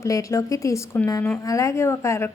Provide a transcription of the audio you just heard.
ప్లేట్లోకి తీసుకున్నాను. అలాగే ఒక అర